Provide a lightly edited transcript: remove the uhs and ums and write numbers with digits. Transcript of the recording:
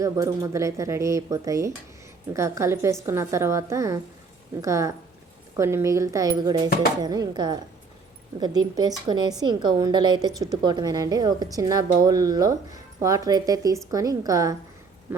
బొరుగు ముద్దలు అయితే రెడీ అయిపోతాయి. ఇంకా కలిపేసుకున్న తర్వాత ఇంకా కొన్ని మిగిలితే అవి కూడా వేసేసాను. ఇంకా ఇంకా దింపేసుకునేసి ఇంకా ఉండలు అయితే చుట్టుకోవటమేనండి. ఒక చిన్న బౌల్లో వాటర్ అయితే తీసుకొని ఇంకా.